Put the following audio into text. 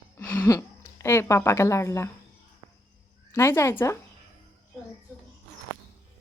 ए पापा का लाडला, नाही जायचं?